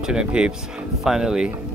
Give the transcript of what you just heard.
Afternoon, peeps. Finally,